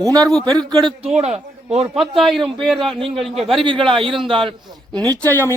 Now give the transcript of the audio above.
உணர்வு பெருக்கெடுத்தோட ஒரு 10,000 பேர் நீங்கள் இங்கே வருவீர்களா இருந்தால் நிச்சயம்.